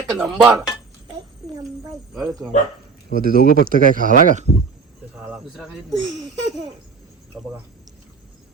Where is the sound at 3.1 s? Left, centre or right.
Right.